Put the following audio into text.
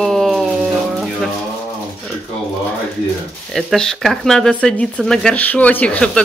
Ням-ням, в шоколаде. Это ж как надо садиться на горшочек, чтобы.